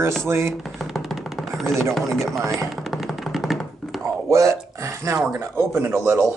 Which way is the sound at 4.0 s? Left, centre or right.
Right.